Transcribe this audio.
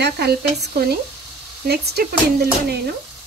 ఇలా కలిపేసుకొని నెక్స్ట్ ఇప్పుడు ఇందులో నేను